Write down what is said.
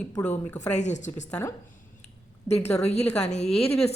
ఇప్పుడు మీకు ఫ్రై చేసి చూపిస్తాను. దీంట్లో రొయ్యలు కానీ ఏది.